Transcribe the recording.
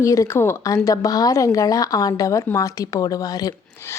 இருக்கும் அந்த பாரங்களை ஆண்டவர் மாற்றி போடுவார்.